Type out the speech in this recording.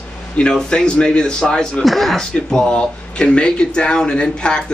You know, things maybe the size of a basketball can make it down and impact the